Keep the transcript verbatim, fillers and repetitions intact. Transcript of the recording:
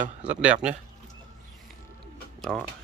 Rất đẹp nhé. Đó.